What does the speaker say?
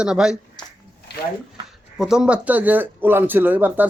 না ভাই, প্রথম বাচ্চা যে উলান ছিল, এবার তার।